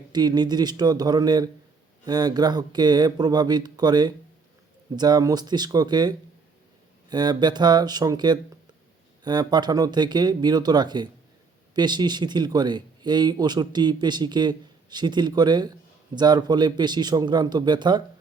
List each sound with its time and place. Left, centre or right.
0.1 s speech: centre